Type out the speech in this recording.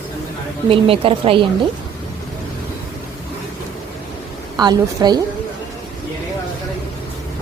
Meal maker fry అండి, aloo fry.